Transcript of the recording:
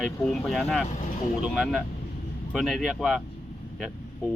ไอ้ภูมิพญานาคปู่ตรงนั้นน่ะ เพิ่นได้เรียกว่า ปู